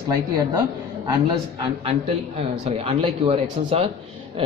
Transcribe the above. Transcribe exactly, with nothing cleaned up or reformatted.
Slightly at the unless and until uh, sorry unlike your extensor.